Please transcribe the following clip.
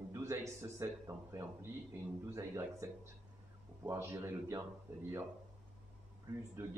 Une 12AX7 en préampli et une 12AY7 pour pouvoir gérer le gain, c'est-à-dire plus de